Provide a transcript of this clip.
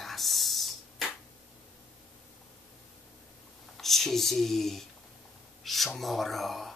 است. چیزی شما را.